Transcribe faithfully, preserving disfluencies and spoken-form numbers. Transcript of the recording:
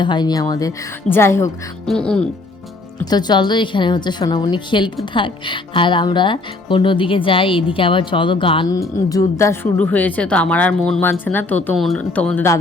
হয়নি আমাদের। যাই হোক, তো চলো এখানে হচ্ছে সোনামণি খেলতে থাক আর আমরা অন্যদিকে যাই। এদিকে আবার চলো গান যোদ্ধা শুরু হয়েছে, তো আমার আর মন মানছে না, তো তোমাদের দাদা।